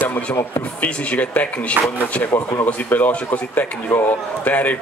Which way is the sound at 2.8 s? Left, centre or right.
Left.